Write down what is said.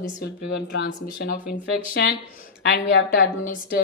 This will prevent transmission of infection. And we have to administer